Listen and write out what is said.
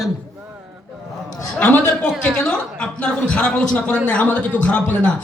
আমাদের পক্ষে কেন আপনারা কোনো খারাপ আলোচনা করেন না, আমাদেরকে কেউ খারাপ বলে না।